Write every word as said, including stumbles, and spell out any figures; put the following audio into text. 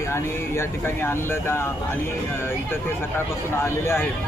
आणि या ठिकाणी आणलं त्या आणि अ, इथं ते सकाळपासून आलेले आहेत.